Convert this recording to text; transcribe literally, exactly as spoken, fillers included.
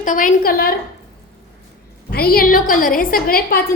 Wine colour आणि yellow colour, हे सगळे पाच.